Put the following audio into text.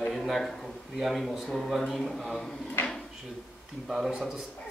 Jednak ako priamym oslovovaním a že tým pádom sa to